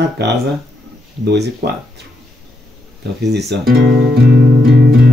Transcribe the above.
Na casa 2 e 4. Então eu fiz isso, ó.